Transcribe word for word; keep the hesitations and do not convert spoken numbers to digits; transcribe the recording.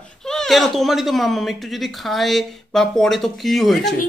কেন? তোমারই তো মাম্মাম, একটু যদি খায় বা পড়ে তো কি হয়েছে?